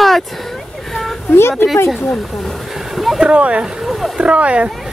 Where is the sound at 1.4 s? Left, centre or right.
Left.